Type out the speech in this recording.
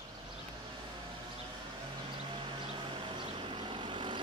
(no speech)